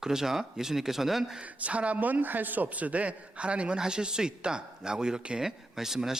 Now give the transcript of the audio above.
그러자 예수님께서는 사람은 할 수 없으되 하나님은 하실 수 있다라고 이렇게 말씀을 하십니다.